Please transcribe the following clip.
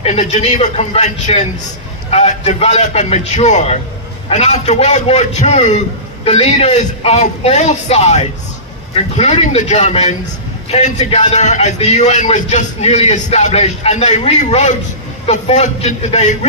In the Geneva Conventions develop and mature. And after World War II, the leaders of all sides, including the Germans, came together as the UN was just newly established, and they rewrote the